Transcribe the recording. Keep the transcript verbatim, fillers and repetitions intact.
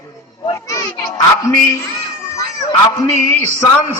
আপনি আপনি সান।